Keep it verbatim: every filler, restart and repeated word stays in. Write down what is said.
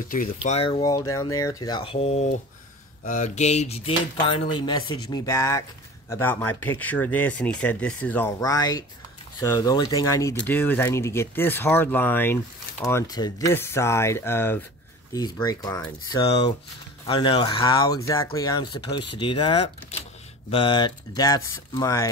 Through the firewall down there, through that hole. Uh, Gage did finally message me back about my picture of this, and he said this is all right. So the only thing I need to do is I need to get this hard line onto this side of these brake lines. So I don't know how exactly I'm supposed to do that, but that's my